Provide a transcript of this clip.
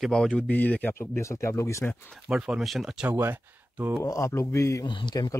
के बावजूद भी ये देखिए आप लोग देख सकते हैं आप लोग इसमें बड फॉर्मेशन अच्छा हुआ है। तो आप लोग भी केमिकल।